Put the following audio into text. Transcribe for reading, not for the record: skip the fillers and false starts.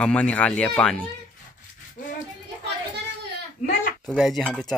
अम्मा निकाल लिया पानी। तो गाइस यहाँ पे।